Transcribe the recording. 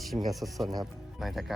ชิมกันสดๆนะครับ หลังจาก